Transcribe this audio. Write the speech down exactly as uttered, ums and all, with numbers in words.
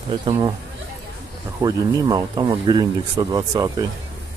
Поэтому проходим мимо. Вот там вот Грюндиг сто двадцатый.